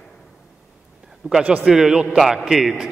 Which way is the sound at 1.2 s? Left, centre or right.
Right.